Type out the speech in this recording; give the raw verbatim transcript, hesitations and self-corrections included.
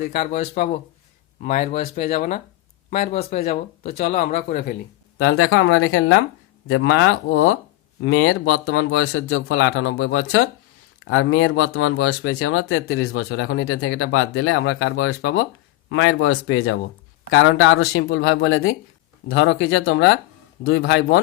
কার বয়স পাবো? মায়ের বয়স পেয়ে যাব না? মায়ের বয়স পেয়ে যাব। তো চলো আমরা করে ফেলি। তাহলে দেখো, আমরা লিখে নিলাম যে মা ও মেয়ের বর্তমান বয়সের যোগফল আটানব্বই বছর, আর মেয়ের বর্তমান বয়স পেয়েছি আমরা তেত্রিশ বছর। এখন এটা থেকে এটা বাদ দিলে আমরা কার বয়স পাবো? মায়ের বয়স পেয়ে যাব। কারণটা আরও সিম্পলভাবে বলে দিই। ধরো কি যে তোমরা দুই ভাই বোন।